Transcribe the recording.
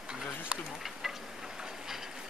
Les ajustements.